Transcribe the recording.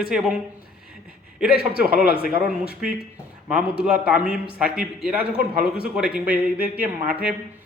এবং এটাই সবচেয়ে ভালো লাগছে, কারণ মুশফিক, মাহমুদুল্লাহ, তামিম, সাকিব এরা যখন ভালো কিছু করে কিংবা এদেরকে মাঠে